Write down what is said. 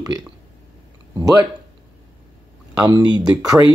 But I'm neither crazy.